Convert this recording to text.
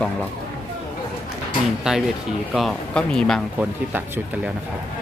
กองล็อก นี่ใต้เวทีก็มีบางคนที่ตักชุดกันแล้วนะครับ